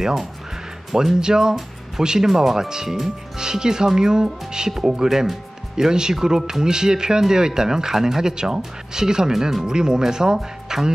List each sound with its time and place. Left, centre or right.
1.2 s speech: right
9.3 s speech: centre
9.7 s speech: right